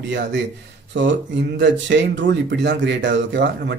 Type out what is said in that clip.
முடியாது. ஸோ இந்த chain rule இப்படி தான் கிரியேட் ஆகுது, ஓகேவா? நம்ம.